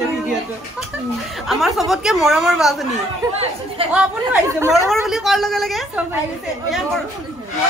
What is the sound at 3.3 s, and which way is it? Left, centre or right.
Speech, right.